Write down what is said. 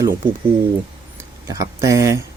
หลวงปู่ภู นะครับ แต่